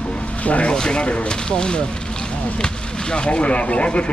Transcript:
等下我先啊袂落。疯了。要疯了啊！无我阁。